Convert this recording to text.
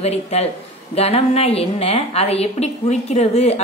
விவரித்தல். கணம்னா என்ன, அதை எப்படி குறிக்கிறது?